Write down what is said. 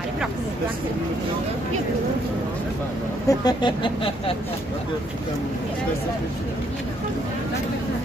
Però comunque anche io.